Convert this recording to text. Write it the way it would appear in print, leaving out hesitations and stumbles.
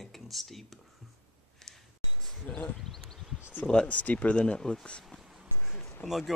And steep. Yeah. It's a lot steeper than it looks. I'm not going.